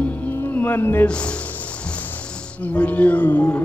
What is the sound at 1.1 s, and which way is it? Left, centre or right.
Speech, centre.